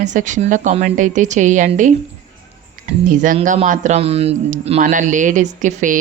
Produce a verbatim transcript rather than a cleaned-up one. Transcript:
సెక్షన్లో కామెంట్ అయితే చేయండి. నిజంగా మాత్రం మన లేడీస్కి ఫే.